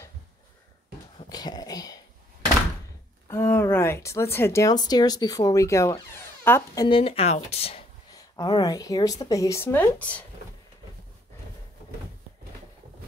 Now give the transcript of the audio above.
Okay. All right, let's head downstairs before we go up and then out. All right, here's the basement.